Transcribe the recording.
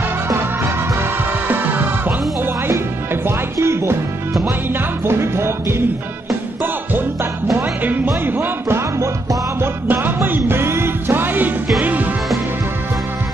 ฟังเอาไว้ไอ้ควายขี้บ่นทำไมน้ำฝนไม่พอกิน ก็คนตัดไม้เองไม่ห้ามปลาหมดป่าหมดน้ำไม่มีใช้กิน